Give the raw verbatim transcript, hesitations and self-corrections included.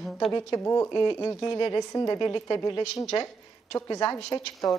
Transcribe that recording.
Tabii ki bu e, ilgiyle resim de birlikte birleşince çok güzel bir şey çıktı ortaya.